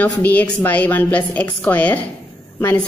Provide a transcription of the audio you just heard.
Of dx by 1 plus x square.